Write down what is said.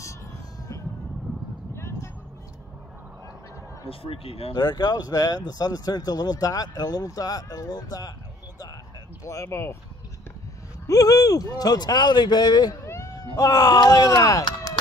That's freaky, huh? There it goes, man. The sun has turned to a little dot and a little dot and a little dot and a little dot and blammo. Woohoo! Totality, baby. Oh, look at that.